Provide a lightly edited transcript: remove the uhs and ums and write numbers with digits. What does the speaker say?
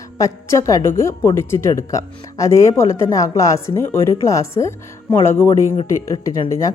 പച്ച കടുക് പൊടിച്ചിട്ടെടുക്കാം. അതേപോലെ തന്നെ ആ ഗ്ലാസ്സിന് ഒരു ഗ്ലാസ് മുളക് പൊടിയും ഇട്ടിട്ടുണ്ട്. ഞാൻ.